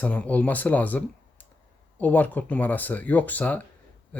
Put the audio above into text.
Olması lazım. O barkod numarası yoksa